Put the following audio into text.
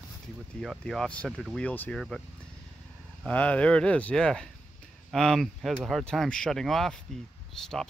With the off-centered wheels here, but there it is. Yeah, has a hard time shutting off. The stop